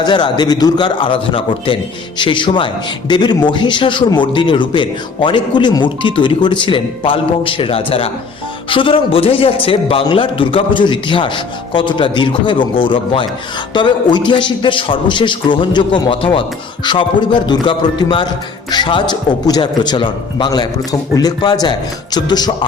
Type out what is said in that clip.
রাজারা দেবী দুর্গার আরাধনা করতেন। সেই সময় দেবীর মহিষাসুর মর্দিনী রূপের অনেকগুলি মূর্তি তৈরি করেছিলেন পাল বংশের রাজারা। সুতরাং বোঝাই যাচ্ছে বাংলার দুর্গাপুজোর ইতিহাস কতটা দীর্ঘ এবং গৌরবময়। তবে ঐতিহাসিকদের সর্বশেষ গ্রহণযোগ্য মতামত সপরিবার দুর্গা প্রতিমার সাজ ও পূজার প্রচলন বাংলায় প্রথম উল্লেখ পাওয়া যায় 1400।